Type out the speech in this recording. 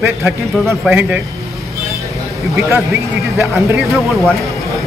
Pay 13,500 because being it is the unreasonable one.